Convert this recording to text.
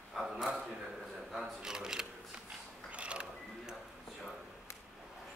Adunați prin reprezentanții lor îndreptățiți, Alba Iulia, în ziua de.